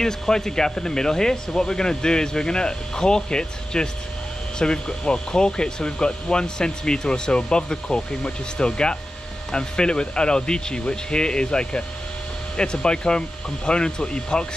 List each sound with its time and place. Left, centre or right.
0.0 s speech: centre